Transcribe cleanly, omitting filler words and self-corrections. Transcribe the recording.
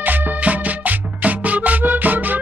(no speech)